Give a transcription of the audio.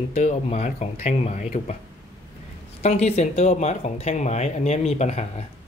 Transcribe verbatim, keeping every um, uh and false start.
Center of mass ของแท่งไม้ถูกปะ ตั้งที่ center of mass ของแท่งไม้ อันนี้มีปัญหา